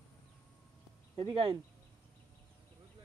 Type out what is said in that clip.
এদিকে আইন।